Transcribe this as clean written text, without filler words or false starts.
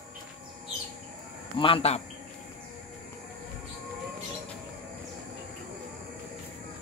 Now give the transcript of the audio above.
Mantap.